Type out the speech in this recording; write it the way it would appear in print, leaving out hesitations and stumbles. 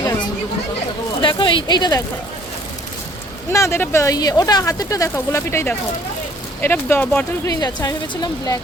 দেখো, এইটা দেখো। না, এটা ইয়ে, ওটা হাতেরটা দেখো, গোলাপিটাই দেখো। এটা বটল গ্রিন যাচ্ছে, আমি ভেবেছিলাম ব্ল্যাক।